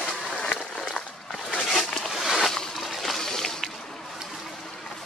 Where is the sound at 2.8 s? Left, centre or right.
Centre.